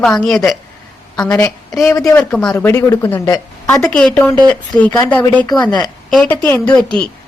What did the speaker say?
വാങ്ങിയത്. അങ്ങനെ രേവതി അവർക്ക് മറുപടി കൊടുക്കുന്നുണ്ട്. അത് കേട്ടോണ്ട് ശ്രീകാന്ത് അവിടേക്ക് വന്ന്, ഏട്ടത്തി എന്തു പറ്റി?